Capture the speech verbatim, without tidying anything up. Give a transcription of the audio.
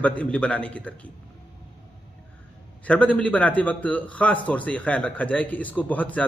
शरबत इमली बनाने की तरकीब। शरबत इमली बनाते वक्त ख़ास तौर से ये ख्याल रखा जाए कि इसको बहुत ज़्यादा।